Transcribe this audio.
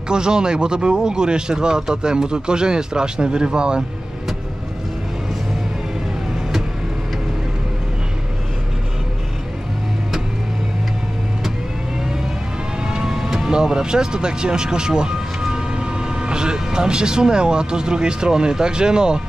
Korzonek, bo to był ugór jeszcze 2 lata temu, tu korzenie straszne wyrywałem. Dobra, przez to tak ciężko szło, że tam się sunęło, a to z drugiej strony, także no.